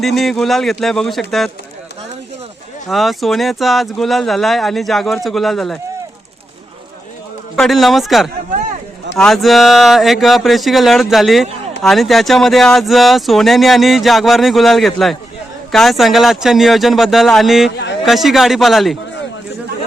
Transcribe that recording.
नंदीनी गुलाल घेतलाय, बघू शकतात. सोन्याचा आज गुलाल झालाय आणि जागवारचा गुलाल झालाय. पाटील, नमस्कार. आज एक प्रेक्षक लढत झाली आणि त्याच्यामध्ये आज सोन्याने आणि जागवारने गुलाल घेतलाय. काय सांगाल आजच्या नियोजन बद्दल आणि कशी गाडी पळाली?